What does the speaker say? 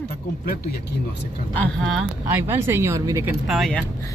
Está completo y aquí no hace calor. Ajá, ahí va el señor, mire que no estaba allá.